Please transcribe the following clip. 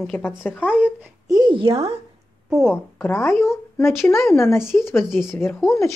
Подсыхает, и я по краю начинаю наносить вот здесь вверху,